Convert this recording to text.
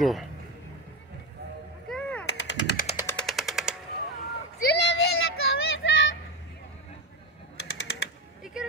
¡Sí le di la cabeza!